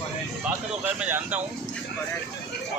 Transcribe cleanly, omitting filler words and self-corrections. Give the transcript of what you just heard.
बात तो खैर मैं जानता हूँ।